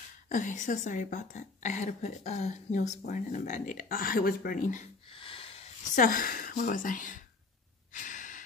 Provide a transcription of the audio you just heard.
Okay, so sorry about that. I had to put a Neosporin and a Band-Aid. It was burning. So, where was I?